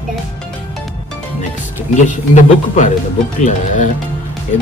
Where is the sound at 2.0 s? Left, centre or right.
Left.